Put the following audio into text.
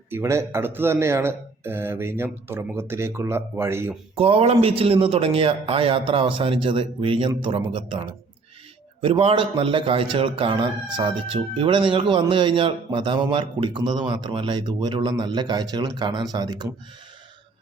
ഇവിടെ അടുത്ത് തന്നെയാണ് വിഴിഞ്ഞം തുറമുഖത്തിലേക്കുള്ള വഴിയും. കോവളം ബീച്ചിൽ നിന്ന് തുടങ്ങിയ ആ യാത്ര അവസാനിച്ചത് വിഴിഞ്ഞം തുറമുഖത്താണ്. ഒരുപാട് നല്ല കാഴ്ചകൾ കാണാൻ സാധിച്ചു. ഇവിടെ നിങ്ങൾക്ക് വന്നു കഴിഞ്ഞാൽ മദാമ്മമാർ കുളിക്കുന്നത് മാത്രമല്ല, ഇതുപോലുള്ള നല്ല കാഴ്ചകളും കാണാൻ സാധിക്കും.